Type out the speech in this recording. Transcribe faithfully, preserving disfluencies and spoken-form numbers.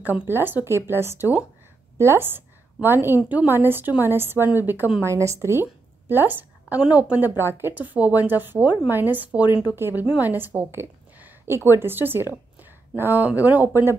Become plus, so k plus two plus one into minus two minus one will become minus three plus, I'm going to open the bracket, so four ones are four minus four into k will be minus four k. Equate this to zero. Now we're going to open the